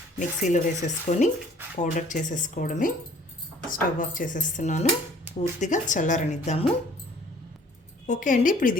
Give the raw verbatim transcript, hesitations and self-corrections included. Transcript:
మిక్సీలో వేసేసుకొని పౌడర్ చేసేసుకోవడమే. స్టవ్ ఆఫ్ చేసేస్తున్నాను. పూర్తిగా చల్లారనిద్దాము. ఓకే అండి, ఇప్పుడు ఇది.